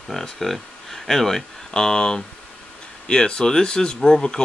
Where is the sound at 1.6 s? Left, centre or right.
Centre.